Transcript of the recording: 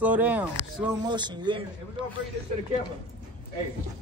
Slow down. Slow motion. You hear me? Hey, we gonna bring this to the camera. Hey.